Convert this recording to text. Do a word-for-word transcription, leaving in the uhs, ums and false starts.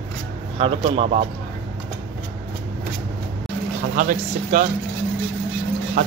حركهم مع بعض. حنحرك السكر.